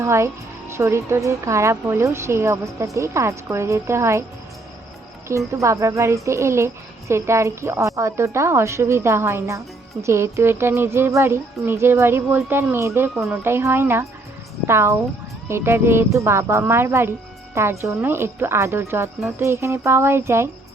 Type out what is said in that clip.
হয়, শরীর টরীর খারাপ হলেও সেই অবস্থাতেই কাজ করে যেতে হয়। কিন্তু বাবার বাড়িতে এলে সেটা আর কি অতটা অসুবিধা হয় না, যেহেতু এটা নিজের বাড়ি। নিজের বাড়ি বলতে আর মেয়েদের কোনোটাই হয় না, তাও এটা যেহেতু বাবা মার বাড়ি, তার জন্য একটু আদর যত্ন তো এখানে পাওয়াই যায়।